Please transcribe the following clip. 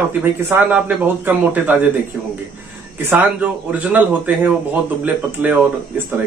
होती है भाई। किसान आपने बहुत कम मोटे ताजे देखे होंगे। किसान जो ओरिजिनल होते हैं वो बहुत दुबले पतले और इस तरह।